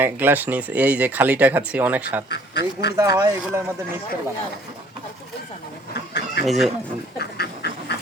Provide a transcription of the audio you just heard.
এক গ্লাস নিচ, এই যে খালিটা খাচ্ছি, অনেক স্বাদ। এই গুড় যা হয় এগুলোর মধ্যে মিক্স করে বানানো। এই যে।